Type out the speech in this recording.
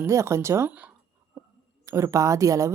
வந்து கொஞ்சம் ஒரு பாதி அளவு.